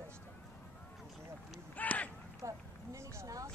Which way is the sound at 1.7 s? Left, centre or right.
Left.